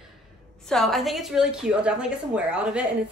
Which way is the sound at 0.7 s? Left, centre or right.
Centre.